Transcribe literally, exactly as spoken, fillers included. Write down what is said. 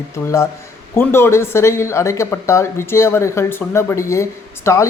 தெரிவித்துள்ளார். கூண்டோடு சிறையில் அடைக்கப்பட்டால் விஜய் அவர்கள் சொன்னபடியே ஸ்டாலின்.